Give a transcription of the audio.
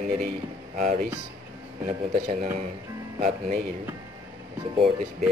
Henry Aris. Napunta siya ng Hotnail. Support is